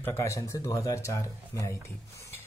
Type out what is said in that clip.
प्रकाशन से 2004 में आई थी।